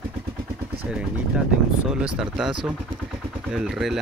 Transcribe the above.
Serenita de un solo estartazo. El